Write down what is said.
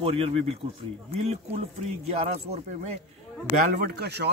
Courier भी बिल्कुल free, बिल्कुल फ्री। 1100 रुपये में वेलवेट का शॉल।